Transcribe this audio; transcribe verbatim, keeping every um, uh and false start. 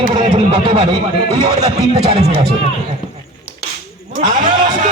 করে গেছিলেন গতবারে, এই ওভারে তার তিনটে চার এসে গেছে।